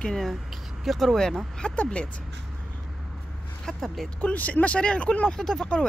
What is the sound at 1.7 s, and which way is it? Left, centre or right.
Speech, left.